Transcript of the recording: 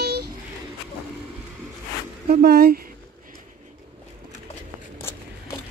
Bye-bye.